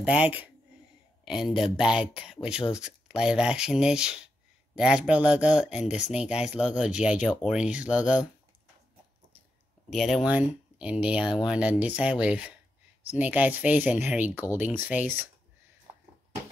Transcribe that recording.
Back and the back, which looks live action-ish. The Hasbro logo and the Snake Eyes logo, G.I. Joe Orange logo. The other one, and the one on this side with Snake Eyes face and Harry Golding's face.